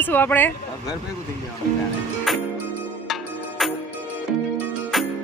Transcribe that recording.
શું આપણે? ઘર ભેગું થઈ જવાનું.